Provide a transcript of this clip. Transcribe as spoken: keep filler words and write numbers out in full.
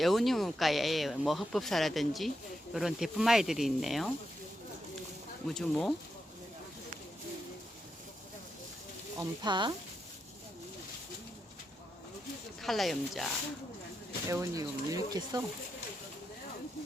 에오니움가에 뭐 흑법사라든지 이런 대품 아이들이 있네요. 우주모, 엄파, 칼라염자, 에오니움 이렇게 해서.